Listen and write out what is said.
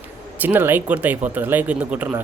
చిన్న లైక్ కొడితే అయిపోతుంది. లైక్ ఎందుకు కొట్టరు నాకు.